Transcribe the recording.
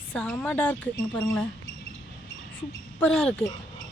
செம டார்க்கு. இங்கே பாருங்களேன், சூப்பராக இருக்குது.